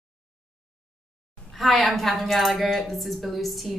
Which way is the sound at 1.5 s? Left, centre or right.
Centre.